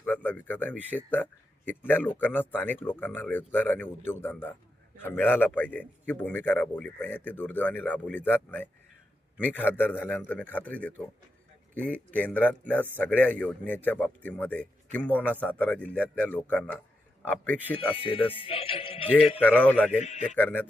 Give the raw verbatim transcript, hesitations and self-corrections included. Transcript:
क्षेत्रातला विकास आणि विशेषतः इथल्या लोकांना, स्थानिक लोकांना रोजगार आणि उद्योगधंदा हा मिळाला पाहिजे, ही भूमिका राबवली पाहिजे. ते दुर्दैवाने राबवली जात नाही. मी खासदार झाल्यानंतर मी खात्री देतो की केंद्रातल्या सगळ्या योजनेच्या बाबतीमध्ये किंबहुना सातारा जिल्ह्यातल्या लोकांना अपेक्षित असलेलं जे करावं लागेल ते करण्यात.